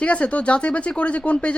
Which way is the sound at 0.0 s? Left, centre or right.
Left.